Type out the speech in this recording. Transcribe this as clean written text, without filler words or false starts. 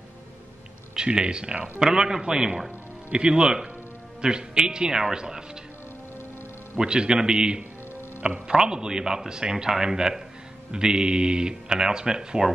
2 days now. But I'm not gonna play anymore. If you look, there's 18 hours left, which is gonna be probably about the same time that the announcement for